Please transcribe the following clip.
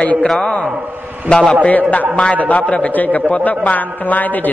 ក្រ ដល់ពេលដាក់បាយទៅដល់ព្រះបច្ចេកពុទ្ធទៅ បានក្លាយទៅជា